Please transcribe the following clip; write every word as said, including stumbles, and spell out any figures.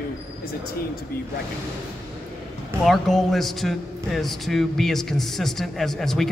Is a team to be reckoned with. Well, our goal is to is to be as consistent as, as we can.